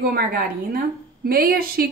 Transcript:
Ou margarina, meia xícara.